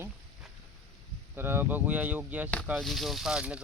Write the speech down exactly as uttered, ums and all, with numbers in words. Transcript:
तर बघूया, योग्य अशी काळजी घेऊन काढण्याचा.